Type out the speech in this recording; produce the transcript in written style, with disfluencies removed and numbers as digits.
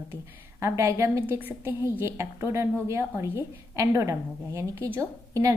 होती है। आप डायग्राम में देख सकते हैं ये एक्टोडर्म हो गया और ये एंडोडर्म हो गया, यानी कि जो इनर।